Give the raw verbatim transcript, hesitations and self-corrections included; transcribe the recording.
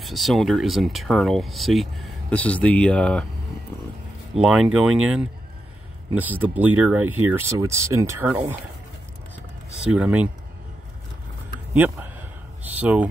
Cylinder is internal. See, this is the uh, line going in, and this is the bleeder right here, so it's internal. See what I mean? Yep. So